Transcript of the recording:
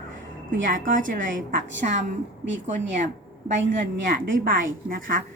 คุณยายก็จะเลยปักชำบีโกเนียใบเงินเนี่ยด้วยใบนะคะ